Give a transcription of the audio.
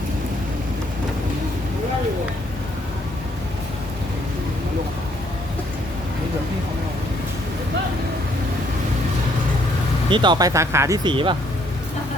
นี่ต่อไปสาขาที่4ป่ะ?